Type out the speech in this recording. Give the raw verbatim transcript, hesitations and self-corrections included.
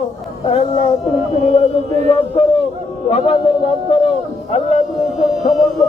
আল্লাহ, তুমি তুমি ভাইদের তুমি মাফ করো, আমাদের মাফ করো। আল্লাহ, তুমি সমস্ত।